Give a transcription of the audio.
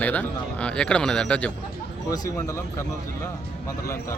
కదా. ఎక్కడ మనది అడ్రస్ చెప్పు. కోసి మండలం, కర్నూలు జిల్లా, మంత్రాలయం.